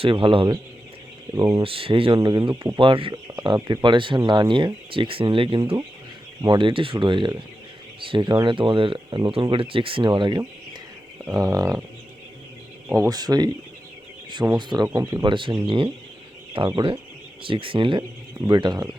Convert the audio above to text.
ভালো হবে। এবং সেই জন্য কিন্তু প্রপার প্রিপারেশান না নিয়ে চিক্স নিলে কিন্তু মর্টালিটি শুরু হয়ে যাবে। সেই কারণে তোমাদের নতুন করে চিক্স নেওয়ার আগে অবশ্যই সমস্ত রকম প্রিপারেশান নিয়ে তারপরে চিক্স নিলে বেটার হবে।